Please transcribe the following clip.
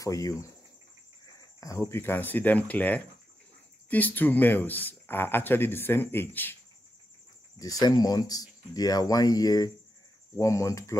For you. I hope you can see them clear. These two males are actually the same age, the same month. They are 1 year, 1 month plus.